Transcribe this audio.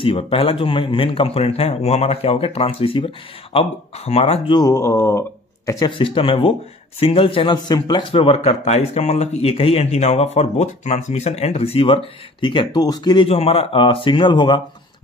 Receiver. पहला जो main component है वो हमारा क्या हो गया, ट्रांसरिसीवर। अब हमारा जो HF system है वो single channel simplex पे वर्क करता है। इसका मतलब कि एक ही एंटीना होगा for both transmission and receiver, ठीक है। तो उसके लिए जो हमारा सिग्नल होगा